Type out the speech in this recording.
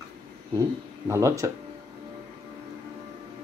ভালো আছো?